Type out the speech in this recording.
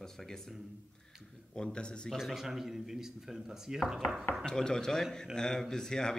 Was vergesse. Und das ist sicherlich. Was wahrscheinlich in den wenigsten Fällen passiert, aber. Toi, toi, toi. Bisher habe